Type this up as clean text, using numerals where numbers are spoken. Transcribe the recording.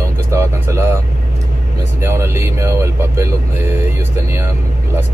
Que estaba cancelada. Me enseñaron el email, el papel donde ellos tenían las